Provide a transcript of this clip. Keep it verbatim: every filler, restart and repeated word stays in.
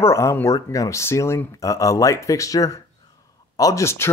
I'm working on a ceiling, uh, a light fixture, I'll just turn